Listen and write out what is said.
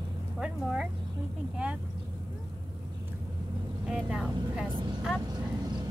One more. What do you think, Gab? And now press up.